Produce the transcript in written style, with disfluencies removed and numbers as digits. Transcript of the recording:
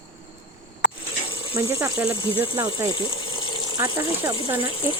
म्हणजेच आपल्याला भिजत लावता येते. आता हा साबुदाणा एक